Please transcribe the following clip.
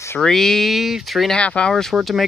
Three and a half hours for it to make.